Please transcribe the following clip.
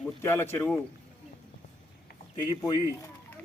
ముత్యాల చెరువు తెగిపోయి.